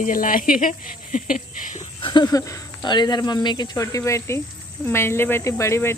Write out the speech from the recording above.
जलाई है। और इधर मम्मी की छोटी बेटी, मंझली बेटी, बड़ी बेटी।